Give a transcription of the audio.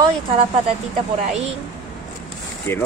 Y está la patatita por ahí. Que no.